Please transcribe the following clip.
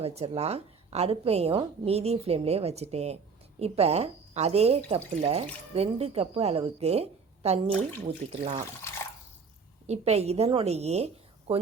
வச்சிடலாம். அடுப்பையும் மீடியம் ஃப்ளேம்லேயே வச்சுட்டேன். இப்போ அதே கப்பில் 2 கப்பு அளவுக்கு தண்ணி ஊற்றிக்கலாம். இப்போ இதனுடைய